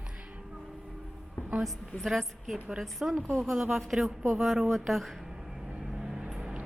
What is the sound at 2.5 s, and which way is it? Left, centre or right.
Speech, centre.